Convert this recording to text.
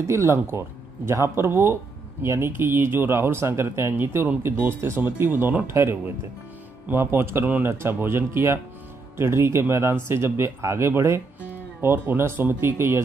थी लंकोर, जहाँ पर वो यानी कि ये जो राहुल सांकृत्यायन जी थे और उनके दोस्त थे सुमति, वो दोनों ठहरे हुए थे। वहाँ पहुंचकर उन्होंने अच्छा भोजन किया। टिडरी के मैदान से जब वे आगे बढ़े और उन्हें सुमति के।